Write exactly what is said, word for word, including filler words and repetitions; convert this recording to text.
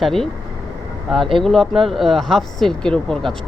শাড়ি। আর এগুলো আপনার হাফ সিল্কের উপর কাজ।